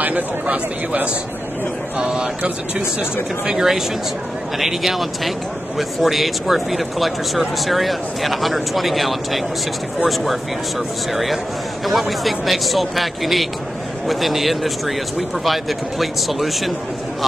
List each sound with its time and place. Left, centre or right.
0.0 s speech: right
3.4 s speech: centre
11.8 s speech: centre